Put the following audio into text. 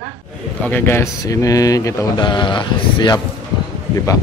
Oke guys, ini kita udah siap dibakar.